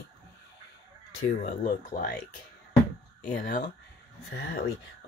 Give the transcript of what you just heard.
to look like, you know? So that we.